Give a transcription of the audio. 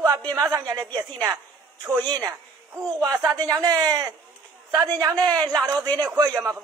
ကပင်မဆောင်ကြလည်း ပျက်စီးနေတာ ချိုယွင်းနေတာ။ ခုဟို စာသင်ကျောင်းနဲ့ လှတောဈေးနဲ့ ခွဲရမှာ။